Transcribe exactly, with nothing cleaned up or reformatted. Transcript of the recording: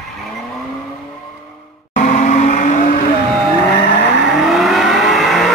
(no speech)